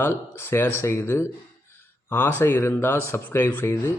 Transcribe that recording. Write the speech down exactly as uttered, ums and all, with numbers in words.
Share செய்து, ஆசை இருந்தால் சப்ஸ்கிரைப் செய்து.